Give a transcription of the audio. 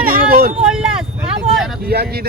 बोल. बोललास हा बोल. किया की.